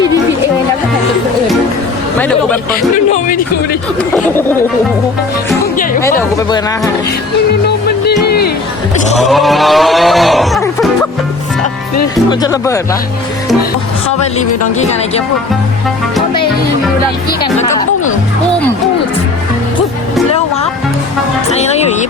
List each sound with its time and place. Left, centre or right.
2.1 s cattle: centre
3.1 s speech: left
6.0 s speech: centre
7.9 s music: left
9.1 s cattle: centre
12.3 s speech: centre
14.3 s speech: centre
17.6 s music: centre
21.5 s music: centre